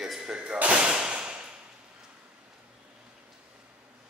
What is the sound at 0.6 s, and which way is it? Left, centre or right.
Whip, right.